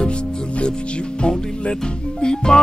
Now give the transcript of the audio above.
Lips to lips, you only let me.